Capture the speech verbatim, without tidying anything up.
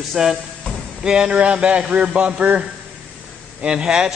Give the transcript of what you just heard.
And around back rear bumper and hatch.